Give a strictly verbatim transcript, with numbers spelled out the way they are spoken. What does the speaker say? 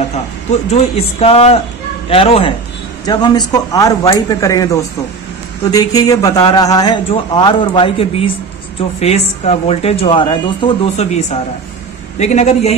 था। तो जो इसका एरो है, जब हम इसको आर वाई पे करेंगे दोस्तों, तो देखिए ये बता रहा है जो आर और वाई के बीच जो फेस का वोल्टेज जो आ रहा है दोस्तों वो दो सौ बीस आ रहा है। लेकिन अगर यही